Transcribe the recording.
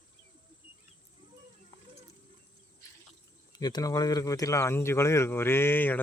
எத்தனை குழவி இருக்குது பார்த்தீங்களா? 5 குழவி இருக்குது ஒரே இடம்.